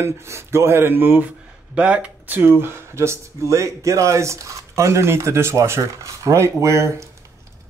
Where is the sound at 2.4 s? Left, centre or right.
Right.